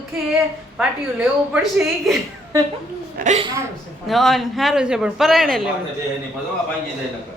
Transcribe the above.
દુખે, પાટિયું લેવું પડશે ઈ કે. હા, સારું છે પણ પરાણે લેવું. માથે બે એની પાછો આ ભાંગી જાય નકર.